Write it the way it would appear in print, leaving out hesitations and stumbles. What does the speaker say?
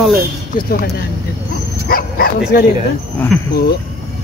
त्यस्तो खाना हामी संस्कारी हो।